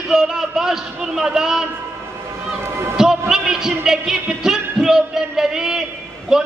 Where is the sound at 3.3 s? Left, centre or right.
Centre.